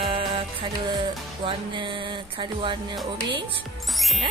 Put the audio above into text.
Color warna orange.